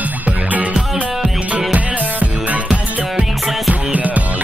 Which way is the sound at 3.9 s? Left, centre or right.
Right.